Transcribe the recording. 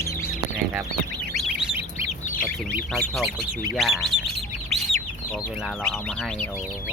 นี่ครับ ก็สิ่งที่เขาชอบก็คือหญ้า พอเวลาเราเอามาให้นี่โอ้